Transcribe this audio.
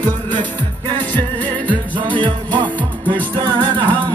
Geçelim can yapma. Kuştan.